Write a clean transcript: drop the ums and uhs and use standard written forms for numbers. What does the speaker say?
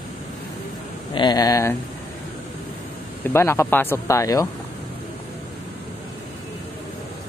And diba nakapasok tayo?